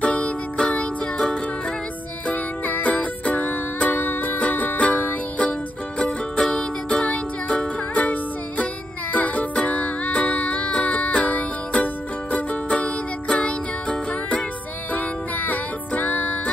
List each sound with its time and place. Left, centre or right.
0.0 s music: left
2.2 s music: left